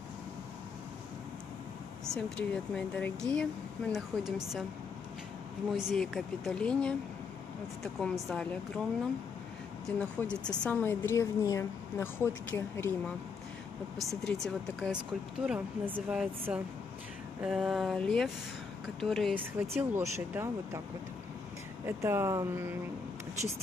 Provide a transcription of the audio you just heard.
Всем привет, мои дорогие! Мы находимся в музее Капитолини, вот в таком зале огромном, где находятся самые древние находки Рима. Вот посмотрите, вот такая скульптура, называется «Лев, который схватил лошадь», да, вот так вот. Это частичка.